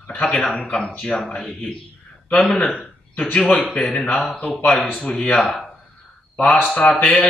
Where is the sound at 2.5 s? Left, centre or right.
Centre.